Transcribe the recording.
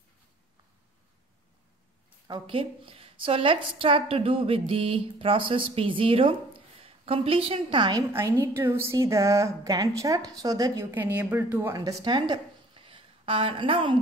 Okay, so let's start to do with the process P0. Completion time, I need to see the Gantt chart so that you can able to understand. Now I'm